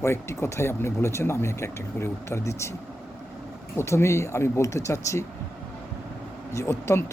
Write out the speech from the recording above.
কয়েকটি কথাই আপনি বলেছেন, আমি এক একটা করে উত্তর দিচ্ছি। প্রথমেই আমি বলতে চাচ্ছি যে অত্যন্ত